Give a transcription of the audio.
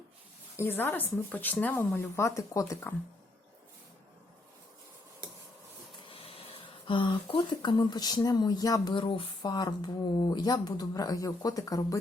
І зараз ми почнемо малювати котика. Котика ми почнемо, я беру фарбу, я буду котика робити.